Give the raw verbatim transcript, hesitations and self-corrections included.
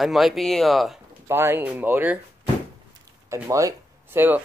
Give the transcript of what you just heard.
I might be uh, buying a motor. I might save up.